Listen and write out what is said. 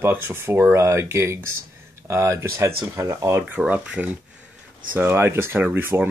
Bucks for 4 gigs. Just had some kind of odd corruption. So I just kind of reformatted.